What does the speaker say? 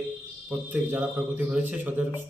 প্রত্যেক যারা ক্ষয়ক্ষতি হয়েছে তাদের।